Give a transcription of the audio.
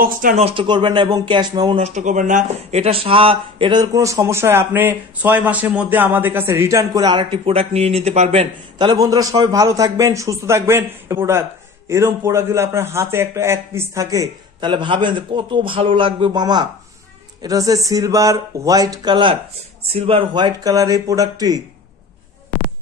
বক্সটা নষ্ট করবেন না এবং ক্যাশ মেমো নষ্ট করবেন না। এটার কোনো সমস্যা হয় আপনি 6 মাসের মধ্যে আমাদের কাছে রিটার্ন করে আরেকটি প্রোডাক্ট নিয়ে নিতে পারবেন। তাহলে বন্ধুরা সবাই ভালো থাকবেন, সুস্থ থাকবেন। প্রোডাক্ট এরকম প্রোডাক্টগুলো আপনার হাতে একটা এক পিস থাকে তাহলে ভাবেন যে কত ভালো লাগবে মামা। এটা হচ্ছে silver white colour, silver white colour এই প্রোডাক্টটি।